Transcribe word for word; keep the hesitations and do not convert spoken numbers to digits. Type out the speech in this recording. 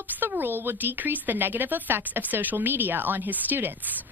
The rule will decrease the negative effects of social media on his students.